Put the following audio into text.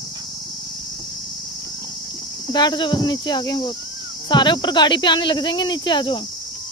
बैठ जाओ बस, नीचे आ गए हैं बहुत सारे, ऊपर गाड़ी पे आने लग जाएंगे, नीचे आ जाओ।